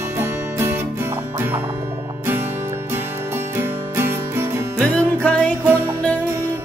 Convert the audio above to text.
ลืมใครคนหนึ่ง